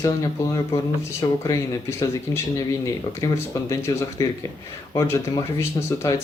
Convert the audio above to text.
Населення планує повернутися в Україну після закінчення війни, окрім респондентів з Охтирки. Отже, демографічна ситуація.